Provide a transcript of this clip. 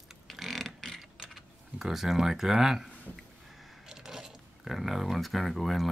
It goes in like that. Got another one's going to go in